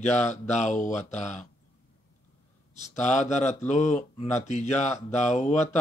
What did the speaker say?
دا ووته، ستا د راتلو نتیجه دا ووته.